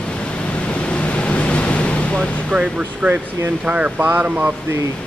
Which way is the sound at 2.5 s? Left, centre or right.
Right.